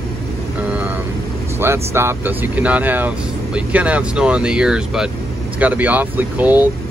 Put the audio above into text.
So that stopped us. You cannot have, well, you can have snow on the ears, but it's got to be awfully cold.